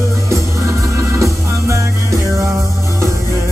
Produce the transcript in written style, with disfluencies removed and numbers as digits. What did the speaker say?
I'm back in your arms again.